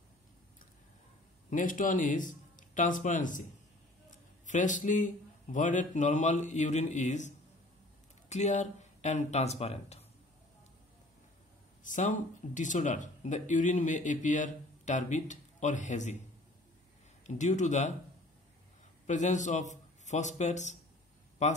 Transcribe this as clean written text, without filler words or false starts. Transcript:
Next one is transparency. Freshly voided normal urine is clear and transparent. Some disorder, the urine may appear turbid or hazy due to the presence of phosphates, pus.